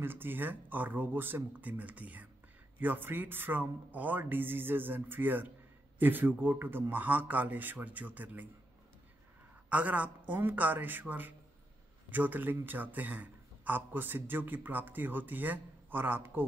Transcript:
मिलती है और रोगों से मुक्ति मिलती है। You are freed from all diseases and fear if you go to the Mahakaleshwar Jyotirlinga. अगर आप ओमकारेश्वर ज्योतिर्लिंग जाते हैं, आपको सिद्धियों की प्राप्ति होती है और आपको